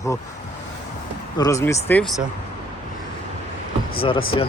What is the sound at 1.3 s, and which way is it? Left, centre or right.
Speech, centre.